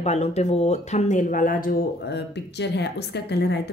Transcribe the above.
बालों पे वो थंबनेल वाला जो पिक्चर है उसका कलर आए तो।